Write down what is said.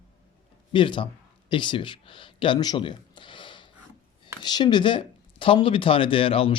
1 tam. Eksi 1 gelmiş oluyor. Şimdi de tamlı bir tane değer almış.